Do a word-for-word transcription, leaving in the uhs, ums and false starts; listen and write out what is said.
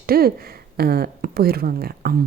போயிடுவாங்க. அம்மா.